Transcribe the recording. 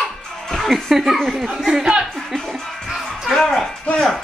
I'm stuck. Clara, Clara.